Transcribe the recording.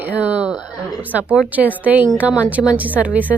Support చేస్తే ఇంకా మంచి మంచి సర్వీసెస్.